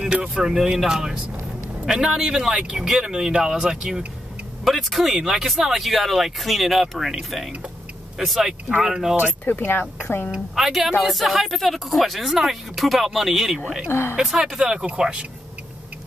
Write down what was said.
Do it for $1 million? And not even like you get $1 million, like you, but it's clean. Like it's not like you gotta like clean it up or anything. It's like, I don't know, like just pooping out clean. I mean, it's a hypothetical question. It's not like you can poop out money anyway. It's a hypothetical question.